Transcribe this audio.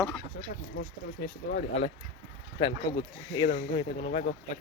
Znaczy, no tak, może trochę byśmy jeszcze dodali, ale ten kogut jeden goni tego nowego, tak.